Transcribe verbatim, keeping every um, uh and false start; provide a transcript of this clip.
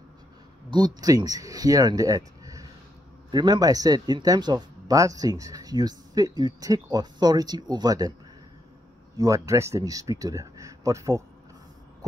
Good things here on the earth. Remember I said in terms of bad things, you th- you take authority over them. You address them, you speak to them. But for